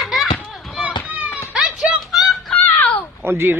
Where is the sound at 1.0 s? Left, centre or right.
Centre.